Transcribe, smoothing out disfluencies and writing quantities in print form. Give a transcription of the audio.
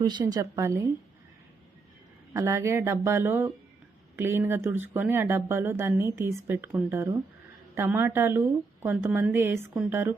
విషయం చెప్పాలి. అలాగే డబ్బాలో క్లీన్గా తుడుచుకొని ఆ డబ్బాలో దాన్ని తీసి పెట్టుకుంటారు. టమాటాలు కొంతమంది వేసుకుంటారు.